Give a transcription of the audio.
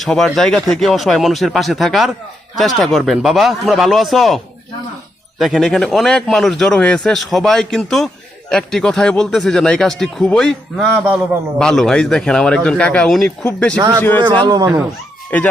সবার জায়গা থেকে অসহায় মানুষের পাশে থাকার চেষ্টা করবেন। বাবা, তোমরা ভালো আছো? দেখেন এখানে অনেক মানুষ জড়ো হয়েছে, সবাই কিন্তু একটি কথাই বলতেছে যে না, এই কাজটি খুবই না, ভালো ভালো ভালো। এই দেখেন আমার একজন কাকা, উনি খুব বেশি খুশি হয়েছেন। ভালো মানুষ। এই যে।